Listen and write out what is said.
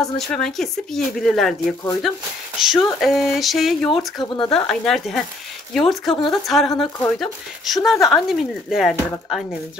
Ağzını açıp hemen kesip yiyebilirler diye koydum. Şu şeye yoğurt kabına da, ay nerede? Yoğurt kabına da tarhana koydum. Şunlar da annemin leğenleri, bak annemin.